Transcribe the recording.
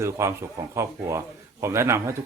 คือความสุขของครอบครัว ผมแนะนำให้ทุก